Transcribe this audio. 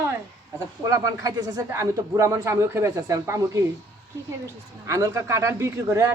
আচ্ছা, পোলা পান খাইতেছে, আমি তো বুড়া মানুষ, আমিও খেয়ে বেঁচেছি, আমি পামু কি? কি খেয়ে বসেছিলাম? আমি ওকে কাঁঠাল বিক্রি করে।